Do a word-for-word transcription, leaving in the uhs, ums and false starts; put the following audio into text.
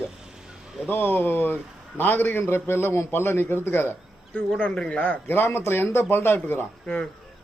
ஏதோ நாகரிகன்ற பேரில் உன் பல்ல நீ கெடுத்துக்காத. தூக்கி ஓடான்றீங்களா? கிராமத்தில் எந்த பல் டாக்டர் இருக்கிறான்? ம்.